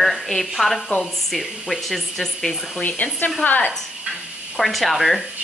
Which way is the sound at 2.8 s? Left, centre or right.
Left.